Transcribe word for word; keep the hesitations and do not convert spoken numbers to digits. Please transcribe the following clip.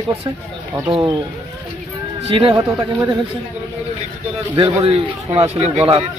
করছে, হয়তো চিনে হয়তো তাকে মেরে ফেলছে। দেড় ভরি সোনা ছিল গলার।